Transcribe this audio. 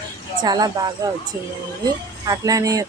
చాలా బాగా వచ్చిందండి. అట్లానే.